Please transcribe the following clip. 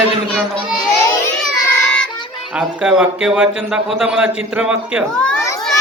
मित्रांनो, आज काय वाक्य वाचन दाखवता मला, चित्रवाक्य?